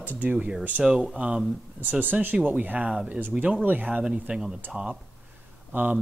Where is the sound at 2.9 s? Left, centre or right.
Centre.